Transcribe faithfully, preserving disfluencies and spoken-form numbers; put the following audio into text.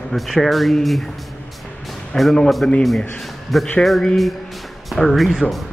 The Chery, I don't know what the name is. The Chery Arrizo.